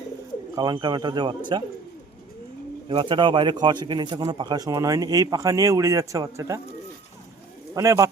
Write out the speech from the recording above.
কালাঙ্কা matter যে বাচ্চা, এই বাচ্চাটাও বাইরে খাওয়া শিখে নিয়েছে, কোনো পাখা সমান হয়নি। এই পাখা নিয়ে উড়ে যাচ্ছে বাচ্চাটা, মানে।